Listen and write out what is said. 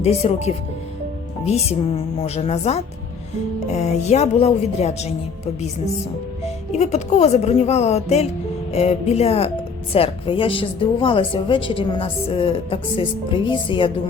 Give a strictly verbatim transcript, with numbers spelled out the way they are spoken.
Десь років вісім, може, назад, е, я була у відрядженні по бізнесу і випадково забронювала отель е, біля церкви. Я ще здивувалася ввечері, нас е, таксист привіз, і я думаю,